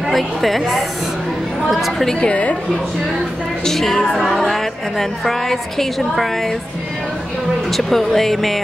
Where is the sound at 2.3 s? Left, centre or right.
Left.